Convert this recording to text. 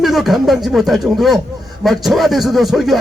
감당치 못할 정도로 막 청와대에서도 설교.